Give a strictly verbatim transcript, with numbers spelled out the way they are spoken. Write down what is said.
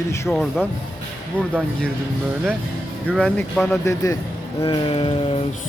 Girişi oradan. Buradan girdim böyle. Güvenlik bana dedi eee,